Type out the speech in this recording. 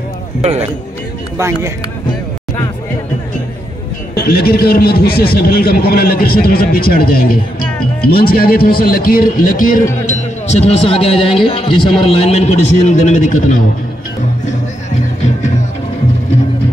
बांगे। लकीर के और मत घुसे, सेमीफाइनल का मुकाबला लकीर से थोड़ा सा पीछे हट जाएंगे। मंच के आगे थोड़ा सा लकीर से थोड़ा सा आगे आ जाएंगे, जिससे हमारा लाइनमैन को डिसीजन देने में दिक्कत ना हो।